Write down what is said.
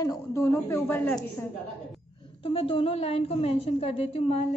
दोनों पे ओवरलैप्स है, तो मैं दोनों लाइन को मेंशन कर देती हूँ। मान।